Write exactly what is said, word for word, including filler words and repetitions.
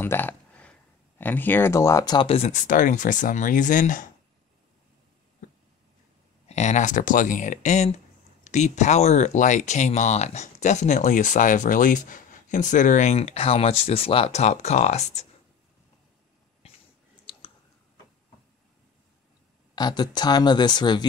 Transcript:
That. And here the laptop isn't starting for some reason. And after plugging it in, the power light came on. Definitely a sigh of relief considering how much this laptop costs. At the time of this review,